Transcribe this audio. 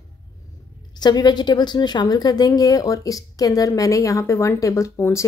सभी वेजिटेबल्स में शामिल कर देंगे और इसके अंदर मैंने यहाँ पे 1 टेबल स्पून से।